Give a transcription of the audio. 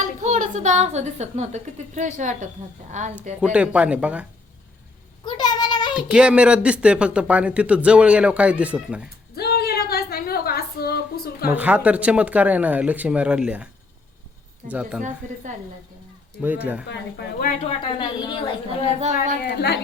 थोडं सुद्धा असं दिसत नव्हतं, किती फ्रेश वाटत होतं आलत्या. कुठे पाणी बघा. कुठे मला माहिती. कॅमेऱ्यात दिसतंय फक्त पाणी, तिथं जवळ गेल्यावर काही दिसत नाही. जवळ गेलो काहीच नाही, मी हो का असं पुसून मग हा तर चमत्कार आहे ना, लक्ष्मी रडल्या जाताना. सासरी चालला त्या. बघितल्या. पाणी पाणी वाईट वाटायला लागलं. डोळ्यात पाणी यायला लागलं.